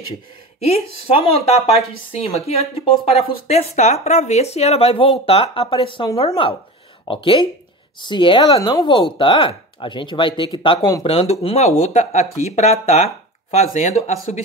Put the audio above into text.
E só montar a parte de cima aqui antes de pôr os parafusos, testar para ver se ela vai voltar à pressão normal, ok? Se ela não voltar, a gente vai ter que estar comprando uma outra aqui para estar fazendo a substituição.